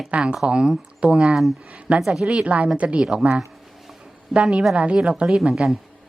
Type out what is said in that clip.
ต่างของตัวงาน หลังจากที่รีดลายมันจะดีดออกมา ด้านนี้เวลารีดเราก็รีดเหมือนกัน